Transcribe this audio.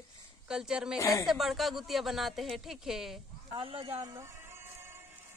Culture में कैसे बड़का गुतिया बनाते हैं, ठीक है। लो जाओ लो।